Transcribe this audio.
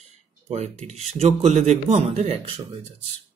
35, যোগ করলে দেখবো আমাদের 100 হয়ে যাচ্ছে।